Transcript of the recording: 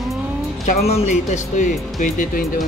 Tsaka ma'am, latest to eh. 2021.